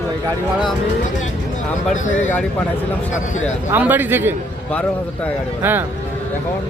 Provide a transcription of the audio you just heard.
গাড়ি ভাড়া আমি আমবাড়ি থেকে গাড়ি পাঠাইছিলাম সাতক্ষীরা। আমবাড়ি থেকে? 12,000 টাকা গাড়ি ভাড়া। হ্যাঁ। এখন।